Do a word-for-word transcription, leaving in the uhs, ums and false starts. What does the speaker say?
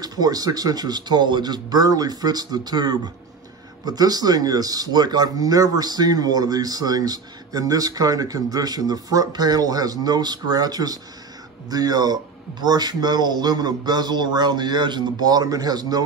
six point six inches tall. It just barely fits the tube. But this thing is slick. I've never seen one of these things in this kind of condition. The front panel has no scratches. The uh, brushed metal aluminum bezel around the edge and the bottom, it has no